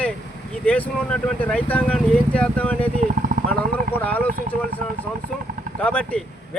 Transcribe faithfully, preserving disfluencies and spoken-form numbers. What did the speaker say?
ఈ దేశంలో ఉన్నటువంటి రైతాంగాన్ని ఏం చేద్దాం అనేది మనందరం కూడా ఆలోచించవలసిన అంశం. కాబట్టి.